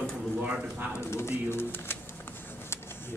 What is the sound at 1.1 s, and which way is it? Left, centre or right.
Speech, left.